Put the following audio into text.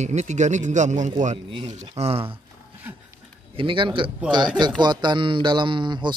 Ini tiga ini genggam kurang kuat. Nah, ini kan kekuatan dalam hose.